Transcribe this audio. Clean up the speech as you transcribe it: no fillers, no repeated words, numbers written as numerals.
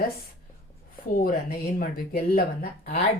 4 ಅನ್ನು ಏನು ಮಾಡಬೇಕು? ಎಲ್ಲವನ್ನ ಆ್ಯಡ್.